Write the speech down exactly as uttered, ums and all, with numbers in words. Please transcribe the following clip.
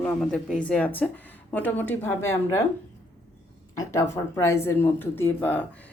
আমাদের পেজে আছে। মোটামুটিভাবে আমরা একটা অফার প্রাইজের মধ্য দিয়ে বা।